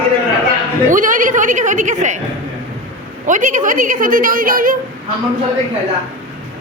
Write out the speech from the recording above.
ওই ওইদিকে ওইদিকে ওইদিকে ওইদিকে ওইদিকে ওইদিকে ওইদিকে। আমার সাথে দেখে যা।